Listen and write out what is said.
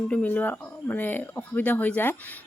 মিলোৱা মানে অসুবিধা হৈ যায়।